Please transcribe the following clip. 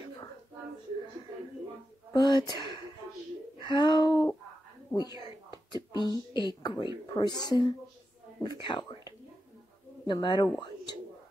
But how weird to be a great person with coward, no matter what.